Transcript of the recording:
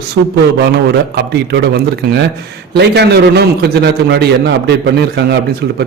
சூப்பர்பான ஒரு அப்டேட்டோட வந்திருக்குங்க. லைக்கா நிறுவனம் கொஞ்ச நேரத்துக்கு முன்னாடி என்ன அப்டேட் பண்ணியிருக்காங்க அப்படின்னு சொல்லிட்டு.